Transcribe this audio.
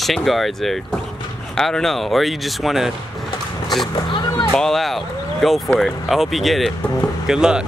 Shin guards or I don't know, or you just want to just ball out, go for it. I hope you get it. Good luck.